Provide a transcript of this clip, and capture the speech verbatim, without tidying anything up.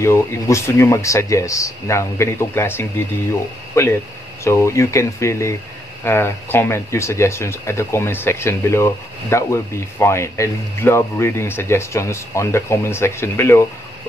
If gusto nyo mag-suggest ng ganitong klaseng video ulit, so you can freely uh, comment your suggestions at the comment section below. That will be fine. I love reading suggestions on the comment section below.